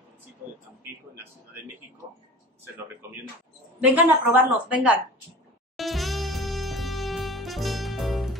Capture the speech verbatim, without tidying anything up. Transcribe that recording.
Rinconcito de Tampico en la Ciudad de México, se lo recomiendo. Vengan a probarlos, vengan.